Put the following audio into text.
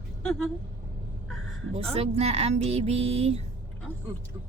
Busog na ang bibi.